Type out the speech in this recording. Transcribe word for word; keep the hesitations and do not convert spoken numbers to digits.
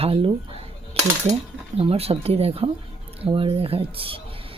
ভালো খেতে আমার সত্যি। দেখো, আবার দেখাচ্ছি।